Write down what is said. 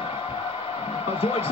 Avoids.